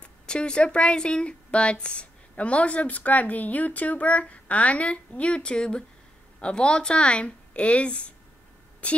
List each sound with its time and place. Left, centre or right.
0.3 s a woman's voice: centre